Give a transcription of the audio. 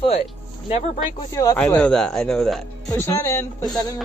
Foot. Never brake with your left foot. I know that. I know that. Push that in. Put that in.